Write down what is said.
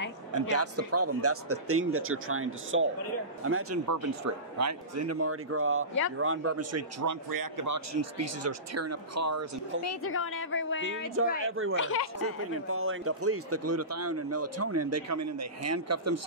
And that's the problem. That's the thing that you're trying to solve. Imagine Bourbon Street, right? It's into Mardi Gras. Yep. You're on Bourbon Street, drunk reactive oxygen species are tearing up cars and beads are going everywhere. Beads are everywhere. Slipping and falling. The police, the glutathione and melatonin, they come in and they handcuff them.